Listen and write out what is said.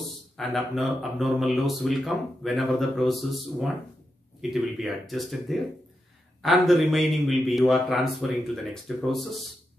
And abnormal loss will come whenever the process 1, it will be adjusted there, and the remaining will be you are transferring to the next process.